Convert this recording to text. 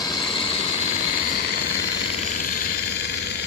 (no speech)